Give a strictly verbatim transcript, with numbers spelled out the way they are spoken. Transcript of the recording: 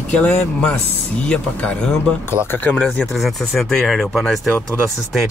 Que ela é macia pra caramba. Coloca a câmerazinha trezentos e sessenta aí, Arleu, pra nós ter todo assistente.